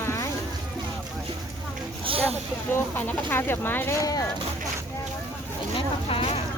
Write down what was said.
ม้ เดี๋ยวดูค่ะนะพ่อค้าเสียบไม้เร็ว เห็นไหมพ่อค้า